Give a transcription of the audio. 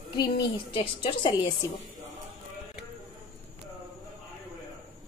Creamy texture ଚାଲି ଆସିବ।